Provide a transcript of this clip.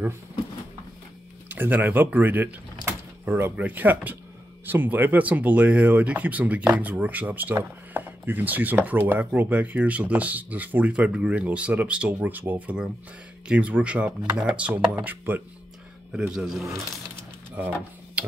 And then I've upgraded, or upgrade, kept some. I've got some Vallejo. I did keep some of the Games Workshop stuff. You can see some Pro Acryl back here. So this 45-degree angle setup still works well for them. Games Workshop, not so much, but that is as it is.